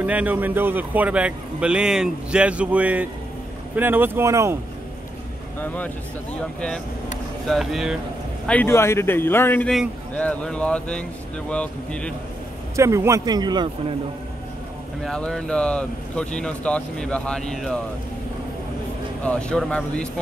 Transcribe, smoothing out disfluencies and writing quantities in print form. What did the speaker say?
Fernando Mendoza, quarterback, Belen Jesuit. Fernando, what's going on? Not much, just at the UM camp. Excited to be here. How you do out here today? You learn anything? Yeah, I learned a lot of things. Did well, competed. Tell me one thing you learned, Fernando. I mean, I learned Coach Enos talked to me about how I needed to shorten my release point.